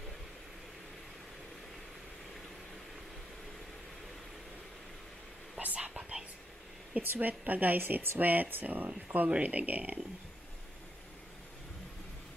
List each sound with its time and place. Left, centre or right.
5.6 s whispering: right
7.0 s a woman's voice: right